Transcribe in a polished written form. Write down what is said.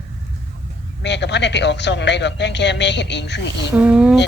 แม่ก็บ่ได้ไปออกช่องใดดอก เพียงแค่แม่เฮ็ดเองซื้อเอง แม่